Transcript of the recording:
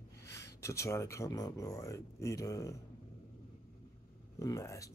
To try to come up with like either, let me ask.